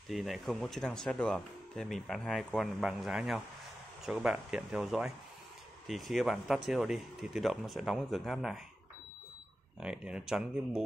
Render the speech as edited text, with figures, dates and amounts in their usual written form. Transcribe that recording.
Thì lại không có chức năng set độ ẩm. Thế mình bán hai con bằng giá nhau cho các bạn tiện theo dõi. Thì khi các bạn tắt chế độ đi thì tự động nó sẽ đóng cái cửa ngáp này. Đấy, để nó chắn cái bụi.